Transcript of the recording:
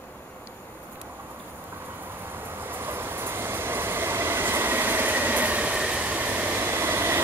(no speech)